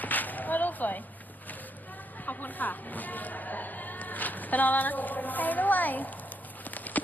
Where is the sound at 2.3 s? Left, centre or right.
Left.